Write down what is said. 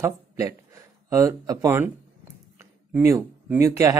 Of plate. और upon mu, mu क्या है?